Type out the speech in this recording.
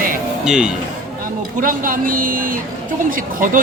예, 예. 뭐 불안감이 조금씩 걷어.